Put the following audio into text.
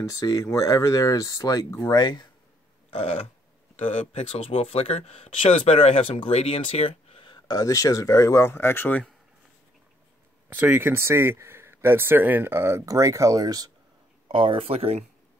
Can see wherever there is slight gray, the pixels will flicker. To show this better, I have some gradients here. This shows it very well, actually. So you can see that certain gray colors are flickering.